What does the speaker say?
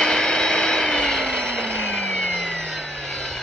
(no speech)